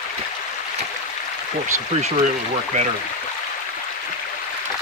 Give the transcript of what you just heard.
Of course, I'm pretty sure it would work better.